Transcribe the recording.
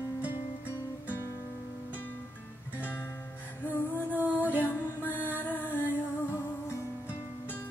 아무 노력 말아요.